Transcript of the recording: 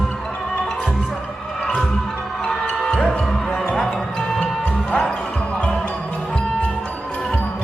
เฮ้ยครับ